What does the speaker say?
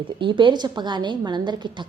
ఈ పేరు చెప్పగానే మనందరికీ.